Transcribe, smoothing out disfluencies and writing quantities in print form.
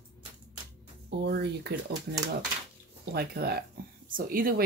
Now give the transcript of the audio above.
Or you could open it up like that. So either way.